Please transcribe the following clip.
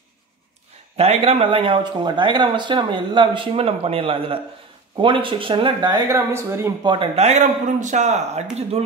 Diagram நல்லா ஞாபகம் வச்சுக்கோங்க. டயக்ராம் ஃபஸ்ட்டு நம்ம எல்லா விஷயமும் நம்ம பண்ணிடலாம். இதில் கோனிக் செக்ஷனில் diagram is very important. Diagram புரிஞ்சா அடிச்சு தூள்.